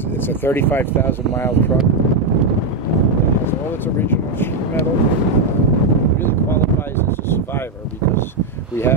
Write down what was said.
It's a 35,000 mile truck. It has all its original sheet metal. It really qualifies as a survivor because we have.